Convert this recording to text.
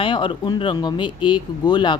और उन रंगों में एक गोल।